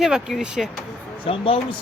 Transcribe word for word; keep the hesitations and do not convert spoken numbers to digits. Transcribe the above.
Bak yürüyüşe. Sen bal mısın?